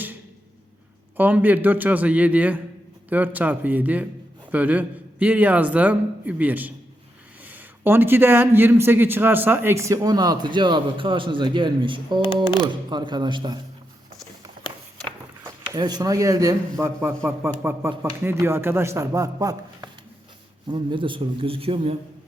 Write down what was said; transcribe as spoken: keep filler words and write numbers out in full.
on bir, dört çıkarsa yedi, dört çarpı yedi bölü bir yazdım, bir. on ikiden yirmi sekiz çıkarsa eksi on altı cevabı karşınıza gelmiş olur arkadaşlar. Evet, şuna geldim. Bak bak bak bak bak bak bak ne diyor arkadaşlar, bak bak. Onun nerede soru gözüküyor mu ya?